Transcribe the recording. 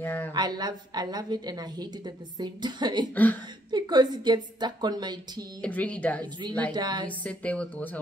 I love it and I hate it at the same time because it gets stuck on my teeth. It really does. It really does. You sit there with water.